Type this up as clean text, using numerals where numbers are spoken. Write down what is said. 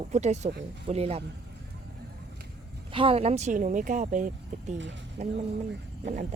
พุทธสงฆ์บุรีรัมย์ ถ้าน้ำชีหนูไม่กล้าไปตีมันอันต